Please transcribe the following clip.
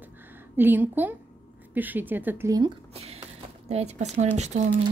Линку. Впишите этот линк. Давайте посмотрим, что у меня.